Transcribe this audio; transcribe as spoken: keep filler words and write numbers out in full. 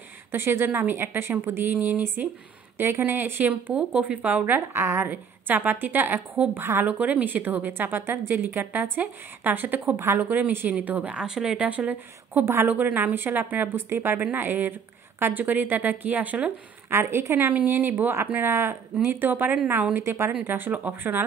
তো সেজন্য আমি একটা শ্যাম্পু দিয়ে নিয়ে নিছি। তো এখানে shampoo, coffee powder আর চাপাতিটা খুব ভালো করে মিশাতে হবে। চাপাতার যে লিকারটা আছে তার সাথে খুব ভালো করে মিশিয়ে নিতে হবে। আসলে এটা আসলে খুব ভালো করে না মিশালে আপনারা বুঝতেই পারবেন না এর কার্যকারিতাটা কি আসলে। আর এখানে আমি নিয়ে নিব, আপনারা নিতেও পারেন নাও নিতে পারেন, এটা আসলে অপশনাল।